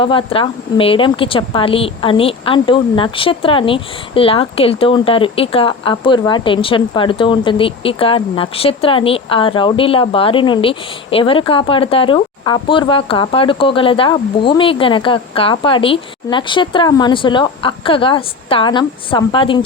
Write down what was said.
శుభవార్త మేడంకి చెప్పాలి అని అంటూ నక్షత్రాన్ని లాక్కెళ్తూ ఉంటారు. ఇక అపూర్వ టెన్షన్ పడుతూ ఉంటుంది. ఇక నక్షత్రాన్ని ఆ రౌడీల బారి నుండి ఎవరు కాపాడుతారు? అపూర్వ కాపాడుకోగలదా? భూమి గనక కాపాడి నక్షత్ర మనసులో అక్కగా స్థానం సంపాదించ.